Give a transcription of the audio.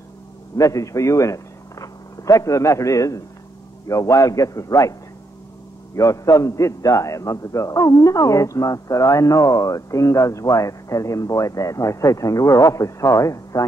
Message for you in it. The fact of the matter is, your wild guess was right. Your son did die a month ago. Oh, no. Yes, Master, I know. Tinga's wife tell him boy dead. I say, Tinga, we're awfully sorry.